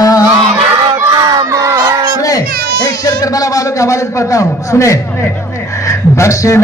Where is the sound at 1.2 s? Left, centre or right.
Right.